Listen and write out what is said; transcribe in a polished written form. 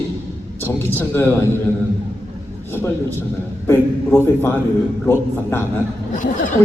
전기차인가요? 아니면은 휘발유차인가요? เป็นรถไฟฟ้าหรือรถสันดาปฮะ?